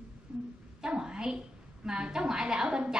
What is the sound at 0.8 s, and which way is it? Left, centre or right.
A woman's voice, right.